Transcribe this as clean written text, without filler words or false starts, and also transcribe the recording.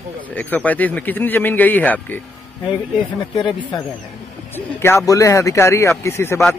135 में कितनी जमीन गई है आपकी? इसमें 13 बिस्सा गया है। क्या बोले हैं अधिकारी? आप किसी से बात?